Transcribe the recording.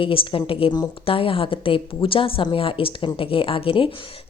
ಎಷ್ಟು ಗಂಟೆಗೆ ಮುಕ್ತಾಯ ಆಗುತ್ತೆ, ಪೂಜಾ ಸಮಯ ಎಷ್ಟು ಗಂಟೆಗೆ, ಹಾಗೆಯೇ.